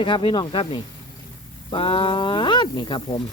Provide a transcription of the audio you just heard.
ครับพี่น้องครับนี่ ปาดนี่ครับผม